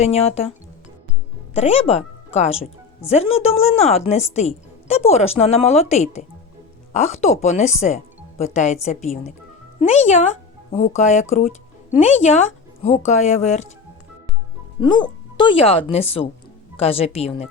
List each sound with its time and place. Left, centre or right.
0.0 s a woman's voice: centre
1.5 s a woman's voice: centre
14.8 s speech: centre